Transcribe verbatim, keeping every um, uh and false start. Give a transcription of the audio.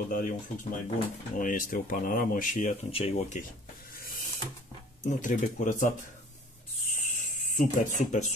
Dar e un flux mai bun, nu este o panoramă și atunci e ok. Nu trebuie curățat super, super,